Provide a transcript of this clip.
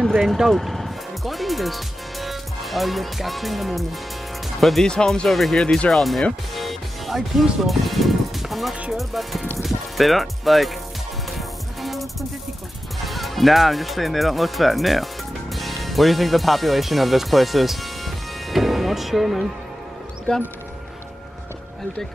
Rent out. Recording this, or you're capturing the moment? But these homes over here, these are all new? I think so. I'm not sure, but they don't like. Nah, I'm just saying they don't look that new. What do you think the population of this place is? Not sure, man. Come. I'll take.